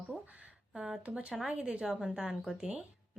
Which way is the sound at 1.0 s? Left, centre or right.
Right.